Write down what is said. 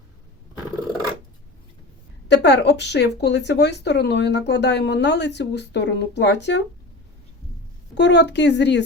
Тепер обшивку лицевою стороною накладаємо на лицеву сторону плаття. Короткий зріз.